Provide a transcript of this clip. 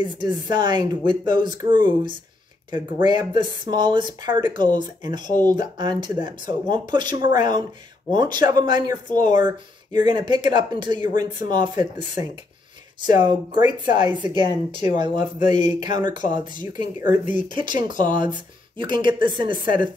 Is designed with those grooves to grab the smallest particles and hold onto them. So it won't push them around, won't shove them on your floor. You're going to pick it up until you rinse them off at the sink. So great size again, too. I love the counter cloths. You can, or the kitchen cloths. You can get this in a set of